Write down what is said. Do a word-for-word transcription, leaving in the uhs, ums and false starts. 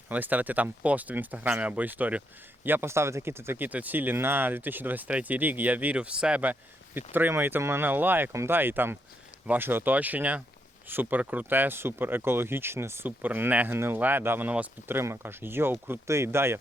Виставити там пост в інстаграмі або історію. Я поставив такі-то, такі-то цілі на дві тисячі двадцять третій рік, я вірю в себе, підтримайте мене лайком, да, і там ваше оточення супер круте, супер екологічне, супер не гниле, да, воно вас підтримує, каже: йоу, крутий, да, я.